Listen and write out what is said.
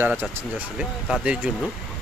যারা চাচ্ছেন যে আসলে তাদের জন্য।